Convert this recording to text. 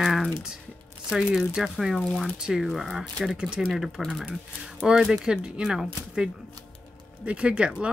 And so you definitely will want to get a container to put them in. Or they could, you know, they could get